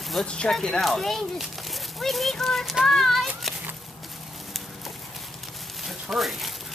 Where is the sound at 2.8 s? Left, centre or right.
Centre.